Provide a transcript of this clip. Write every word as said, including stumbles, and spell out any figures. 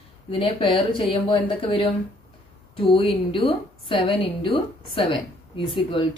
ഇതിനെ പെയർ ചെയ്യുമ്പോൾ എന്തൊക്കെ വരും? Two into seven into seven is equal.